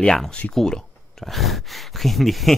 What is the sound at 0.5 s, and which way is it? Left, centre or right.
Speech, centre.